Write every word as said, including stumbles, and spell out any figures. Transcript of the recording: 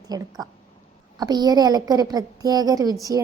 എടുക്കാം. അപ്പോൾ ഈ ഒരു ഇലക്കൊരു പ്രത്യേക രുചി.